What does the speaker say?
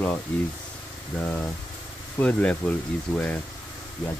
Floor is the third level is where you are.